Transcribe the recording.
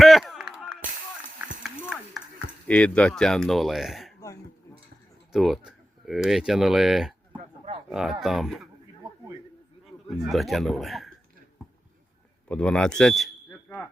І дотягнули. Тут витягнули, а там дотягнули. По 12.